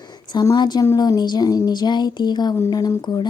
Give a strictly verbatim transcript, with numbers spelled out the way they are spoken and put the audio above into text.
సమాజంలో నిజ నిజాయితీగా ఉండడం కూడా.